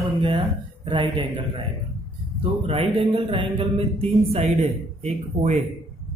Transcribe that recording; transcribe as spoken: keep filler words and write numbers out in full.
बन गया? Right angle triangle. तो right angle triangle में तीन साइड है, एक ओ ए।